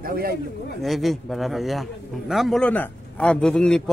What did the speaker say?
ये भी बराबर, या। नाम बोलो ना। Bubung Lipo.